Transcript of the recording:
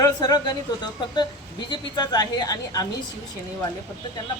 सरळ सरळ गणित होतं, फक्त बीजेपीचाच आहे आणि आम्ही शिवसेनेवाले फक्त त्यांना.